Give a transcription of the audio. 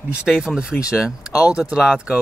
Die Stefan de Vries, altijd te laat komen.